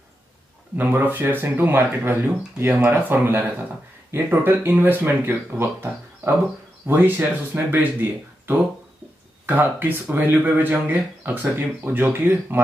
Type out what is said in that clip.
Number of shares into market value, ये हमारा formula रहता था। ये टोटल इन्वेस्टमेंट के वक्त था। अब वही शेयर्स उसने बेच दिए तो कहाँ किस वैल्यू पे बेचे होंगे, अक्सर की जो कि।